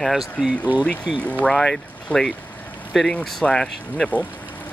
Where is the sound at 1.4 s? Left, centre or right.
Centre.